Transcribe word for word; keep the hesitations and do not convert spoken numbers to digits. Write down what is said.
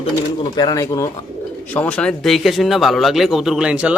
নেবেন, কোনো প্যারা নাই, কোনো সমস্যা নেই। দেখে শুনে ভালো লাগলে কবুতরগুলো ইনশাল্লাহ।